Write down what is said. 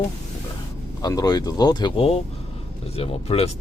안드로이드도 되고 이제 뭐.